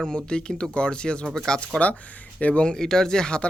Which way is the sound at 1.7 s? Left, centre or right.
Left.